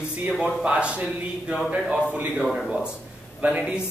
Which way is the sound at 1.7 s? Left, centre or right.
Centre.